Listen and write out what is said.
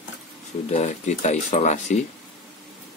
Sudah kita isolasi.